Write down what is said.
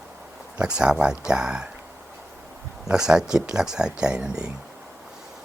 รักษาวาจา รักษาจิตรักษาใจนั่นเอง